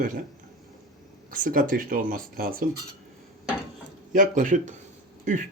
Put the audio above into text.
Böyle kısık ateşte olması lazım. Yaklaşık 3.